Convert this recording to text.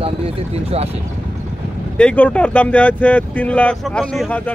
দাম দিয়েছে 380। এই গরুটার দাম দেওয়া হয়েছে 3,80,000।